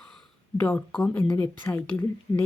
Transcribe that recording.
.com എന്ന വെബ്സൈറ്റിലെ.